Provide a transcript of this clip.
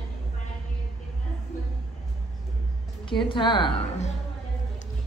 ¿Qué tal?